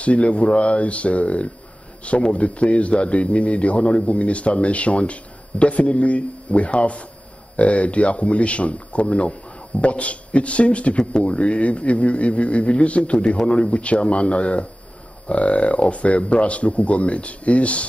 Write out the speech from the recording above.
Sea level rise, some of the things that the Honorable Minister mentioned, definitely we have the accumulation coming up. But it seems the people, if you listen to the Honorable Chairman of Brass Local Government, is